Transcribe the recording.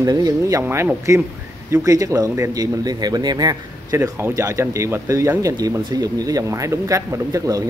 Những dòng máy một kim Juki chất lượng thì anh chị mình liên hệ bên em ha, sẽ được hỗ trợ cho anh chị và tư vấn cho anh chị mình sử dụng những cái dòng máy đúng cách và đúng chất lượng.